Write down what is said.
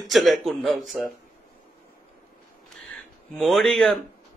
భరించలేకున్నాం sir. Modi గారు.